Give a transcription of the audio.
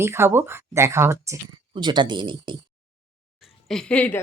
খাবো, দেখা হচ্ছে, পুজোটা দিয়ে নিই। এই।